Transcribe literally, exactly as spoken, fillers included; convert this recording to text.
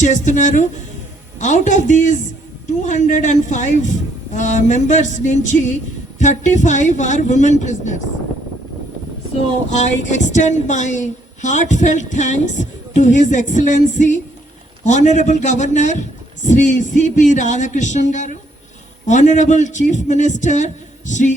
చేస్తున్నారు. Out of these two hundred and five members నుంచి thirty five are women prisoners. So I extend my heartfelt thanks to His Excellency Honorable Governor Sri C P Radhakrishnan Garu, Honorable Chief Minister Sri.